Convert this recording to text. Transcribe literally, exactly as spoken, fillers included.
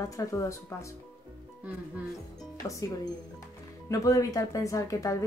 Arrastra todo a su paso. Ujú. Os sigo leyendo. No puedo evitar pensar que tal vez.